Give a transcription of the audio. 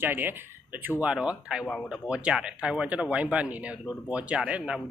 ကြိုက်တယ်တချို့ကတော့ထိုင်ဝမ်ကိုသဘောကျတယ်။ထိုင်ဝမ်ကျတော့ wine bar အနေနဲ့သူတို့သဘောကျတယ်။နောက်။